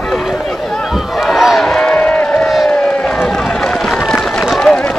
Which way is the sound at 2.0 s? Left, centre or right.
Centre.